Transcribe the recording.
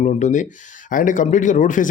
ఉంటుంది. అండ్ కంప్లీట్గా road facing.